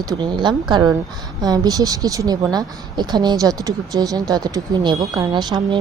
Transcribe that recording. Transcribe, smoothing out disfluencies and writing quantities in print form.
তুলে নিলাম, কারণ বিশেষ কিছু নেব না, এখানে যতটুকু প্রয়োজন ততটুকুই নেব, কেননা সামনের।